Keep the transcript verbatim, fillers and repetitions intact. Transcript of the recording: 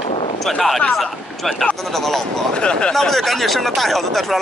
赚大了这次，赚大！都能找到老婆，那不得赶紧生个大小子再出来。